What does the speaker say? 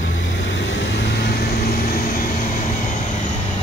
(no speech)